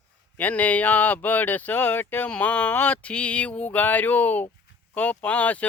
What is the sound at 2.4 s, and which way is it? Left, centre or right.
Speech, left.